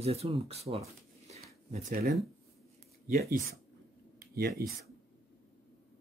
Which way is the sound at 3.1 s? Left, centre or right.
Right.